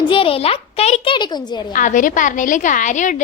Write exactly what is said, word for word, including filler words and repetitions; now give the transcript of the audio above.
കുഞ്ചേറിയല്ല, കരിക്കാടി കുഞ്ചേറിയ. അവര് പറഞ്ഞതിൽ കാര്യമുണ്ട്.